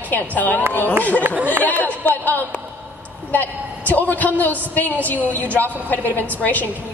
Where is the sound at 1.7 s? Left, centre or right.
Left.